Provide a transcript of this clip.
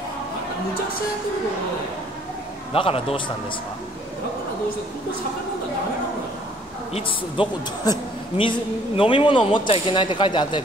むちゃくちゃやってるこれ。だからどうしたんですか？だからどうして、ここ酒飲んだらダメなのよ。いつどこ水飲み物を持っちゃいけないって書いてあって。